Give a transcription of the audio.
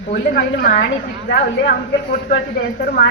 ಒಳ್ಳೆ ಮೀನು ಮಾಣಿ ಸಿಕ್ದ ಒಳ್ಳೆ ಅವನ ಕೈಲಿ ಕೊಟ್ಟು ಕಳ್ಸಿದೆ ಎಂತರು.